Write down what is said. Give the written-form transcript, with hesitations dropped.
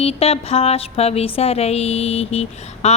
పీతబాష్పవిసరైః.